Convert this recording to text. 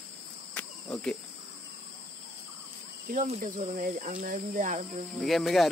Okay. Kilometre சொல்லுங்க. அங்க இருந்து மிக மிக.